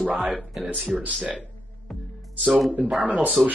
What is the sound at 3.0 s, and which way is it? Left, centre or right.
Speech, right.